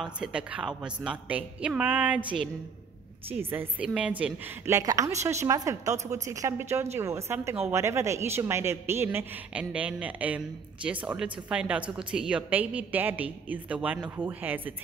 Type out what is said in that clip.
The car was not there. Imagine. Jesus, imagine. Like, I'm sure she must have thought ukuthi mhlambe itshontshiwe or something, or whatever the issue might have been. And then just only to find out ukuthi your baby daddy is the one who has it.